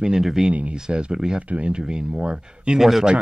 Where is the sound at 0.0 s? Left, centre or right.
Centre.